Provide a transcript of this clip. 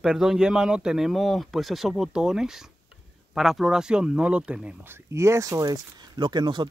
Perdón, yema no tenemos pues esos botones para floración, no lo tenemos. Y eso es lo que nosotros